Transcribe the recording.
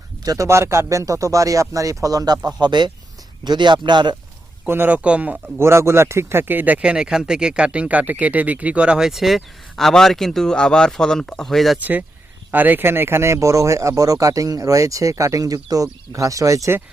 যতবার কাটবেন ততবারই আপনার এই ফলনটা হবে, যদি আপনার কোনো রকম গোড়াগুলা ঠিক থাকে। দেখেন এখান থেকে কাটিং কেটে বিক্রি করা হয়েছে, আবার কিন্তু আবার ফলন হয়ে যাচ্ছে। আর এখানে বড় বড় কাটিং রয়েছে, কাটিংযুক্ত ঘাস রয়েছে।